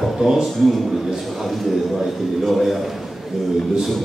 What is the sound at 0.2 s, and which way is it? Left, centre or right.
Speech, centre.